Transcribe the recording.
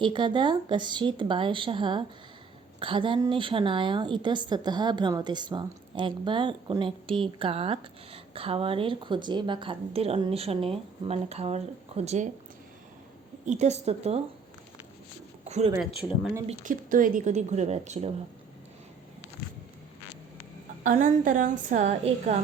একদা কশ্চিৎ বায়সঃ খাদ্যান্বেষণায় ইতস্ততঃ ভ্রমতি স্ম। একবার কোনো একটি কাক খাবারের খোঁজে বা খাদ্যের অন্বেষণে, মানে খাওয়ার খোঁজে ইতস্তত ঘুরে বেড়াচ্ছিলো, মানে বিক্ষিপ্ত এদিক ওদিক ঘুরে বেড়াচ্ছিলো। অনন্তরং স একম।